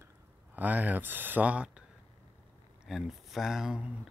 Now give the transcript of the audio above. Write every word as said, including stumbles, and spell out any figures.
I have sought and found.